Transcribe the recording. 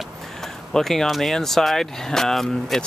Looking on the inside, it's